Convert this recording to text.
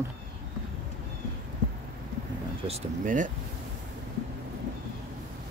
Hang on just a minute.